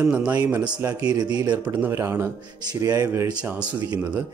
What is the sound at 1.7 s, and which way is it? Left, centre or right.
Speech, right.